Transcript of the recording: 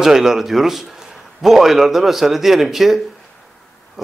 Ayları diyoruz. Bu aylarda mesela diyelim ki